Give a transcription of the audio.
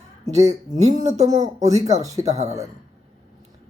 যে নিম্নতম অধিকার সেটা হারালেন।